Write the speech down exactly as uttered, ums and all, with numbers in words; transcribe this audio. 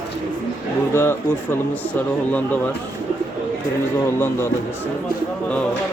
Burada Urfalımız Sarı Hollanda var. Kırmızı Hollanda alacası daha var.